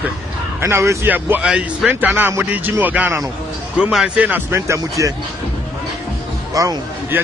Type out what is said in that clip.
Ɛna wei so yɛ bɔ ɛyi sprinter na a wɔde gyi mi wɔ Ghana no. Kurom ha sei na sprinter mu teɛ. Wahu yɛ.